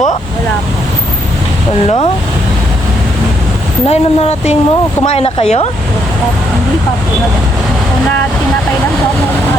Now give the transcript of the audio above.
Wala po. Wala. Layo na narating mo. Kumain na kayo? Hindi pa po. Una, tinapay lang po ako.